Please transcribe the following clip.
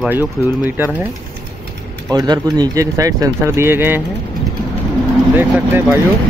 भाइयों fuel metre है और इधर कुछ नीचे की साइड सेंसर दिए गए हैं, देख सकते हैं भाइयों।